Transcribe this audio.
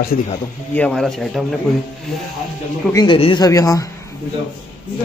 से दिखाता हूँ, ये हमारा सेट है, हमने पूरी कुकिंग करी थी सब यहाँ।